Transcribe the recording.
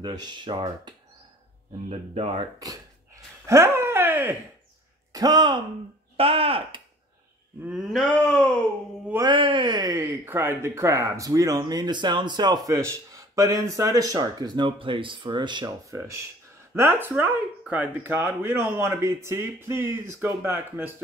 The shark in the dark. Hey! Come back! No way, cried the crabs. We don't mean to sound selfish, but inside a shark is no place for a shellfish. That's right, cried the cod. We don't want to be tea. Please go back, Mr.